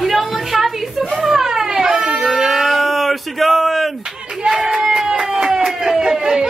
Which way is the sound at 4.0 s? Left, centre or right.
Centre.